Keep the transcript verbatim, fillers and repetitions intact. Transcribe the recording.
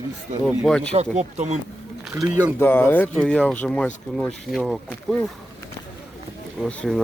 О, бачите. Ну, как оптовым клиентам. Да, эту я вже майську ніч в нього купив. Ось він.